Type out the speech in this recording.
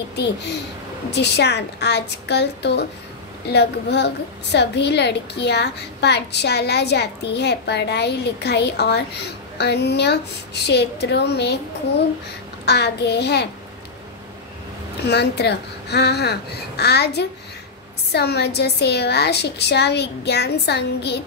नीति। जिशान, आजकल तो लगभग सभी लड़कियां पाठशाला जाती है, पढ़ाई लिखाई और अन्य क्षेत्रों में खूब आगे है। मंत्र, हाँ, आज समाज सेवा, शिक्षा, विज्ञान, संगीत।